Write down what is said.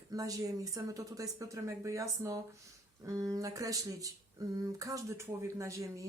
Na ziemi, chcemy to tutaj z Piotrem jakby jasno nakreślić, każdy człowiek na ziemi.